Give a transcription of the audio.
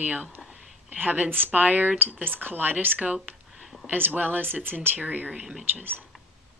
Have inspired this kaleidoscope as well as its interior images.